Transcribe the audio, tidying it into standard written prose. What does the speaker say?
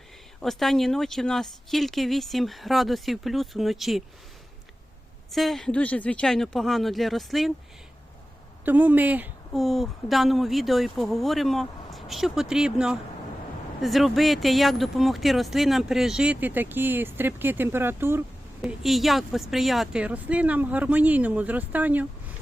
Останні ночі в нас тільки 8 градусів плюс вночі. Це дуже, звичайно, погано для рослин. Тому ми у даному відео і поговоримо, що потрібно зробити, як допомогти рослинам пережити такі стрибки температур і як посприяти рослинам гармонійному зростанню.